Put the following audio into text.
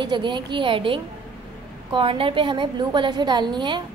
जगह की heading corner पे हमें ब्लू कलर से डालनी है।